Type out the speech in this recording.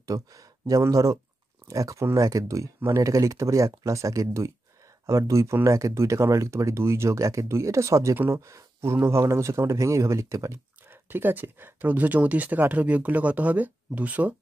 যেমন ধরো 1.1/2, মানে এটাকে লিখতে পারি 1 প্লাস 1/2। আবার 2.1/2টাকে আমরা লিখতে পারি 2 যোগ 1/2। এটা সব যে কোনো পূর্ণ ভগ্নাংশকে আমরা ভেঙে এইভাবে লিখতে পারি, ঠিক আছে? তাহলে 234 থেকে 18 বিয়োগ করলে কত হবে? দুশো।